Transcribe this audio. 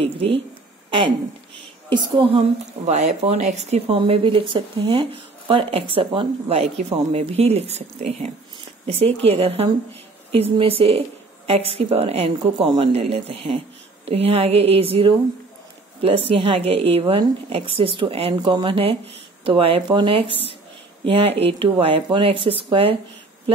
Degree n। इसको हम y upon x की फॉर्म में भी लिख सकते हैं और x upon y की फॉर्म में भी लिख सकते हैं। जैसे कि अगर हम इसमें से x की पावर n को कॉमन ले लेते हैं तो यहाँ आ गया a0 plus यहाँ आ गया a1, x is to n common है तो y upon x, यहाँ a2 y upon x square।